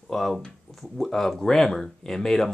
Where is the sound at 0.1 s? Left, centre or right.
Centre.